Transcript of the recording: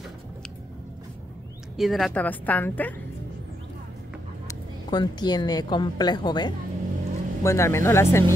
Hidrata bastante. Contiene complejo B. Bueno, al menos la semilla.